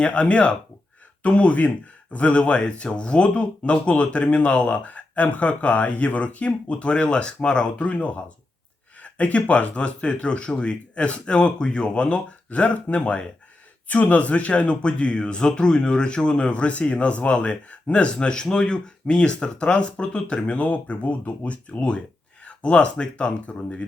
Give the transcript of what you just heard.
Аміаку. Тому він виливається в воду. Навколо термінала МХК «Єврохім» утворилась хмара отруйного газу. Екіпаж 23 чоловік евакуйовано, жертв немає. Цю надзвичайну подію з отруйною речовиною в Росії назвали незначною. Міністр транспорту терміново прибув до Усть-Луги. Власник танкеру невідомий.